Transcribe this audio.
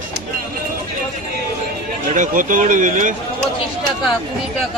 এটা কত করে দিলে? 25 টাকা, 20 টাকা।